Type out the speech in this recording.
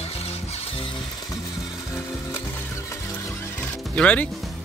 You ready?